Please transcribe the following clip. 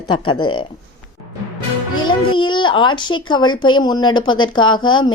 தக்கது. இலங்கையில் ஆட்சி கவிழ்ப்பை முன்னெடுப்பதற்காக.